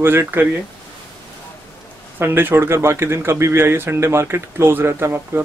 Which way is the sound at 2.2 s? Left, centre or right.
Right.